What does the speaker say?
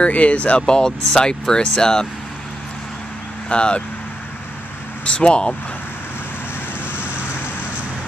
Here is a baldcypress swamp.